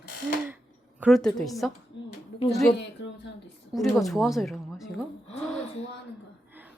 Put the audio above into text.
그럴 때도 있어? 응, 목장에 그런 사람도 있어. 우리가 좋아서 이러는 거야, 지금? 응, 좋아하는 거야.